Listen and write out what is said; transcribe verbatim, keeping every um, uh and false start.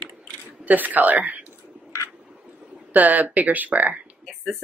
This color, the bigger square. This